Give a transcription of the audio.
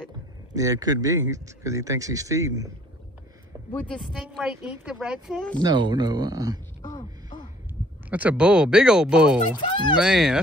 Yeah, it could be, because he thinks he's feeding. Would the stingray eat the redfish? No, no. Uh-uh. Oh, oh. That's a bull, big old bull. Oh my gosh. Man,